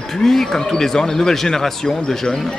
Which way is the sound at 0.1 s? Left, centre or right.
Centre.